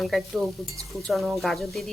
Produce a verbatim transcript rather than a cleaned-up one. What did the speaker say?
হালকা একটু কুচানো গাজর দিয়ে।